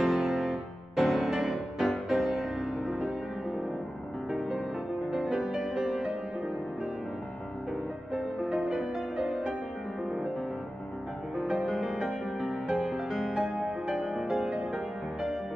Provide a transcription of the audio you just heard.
(no speech)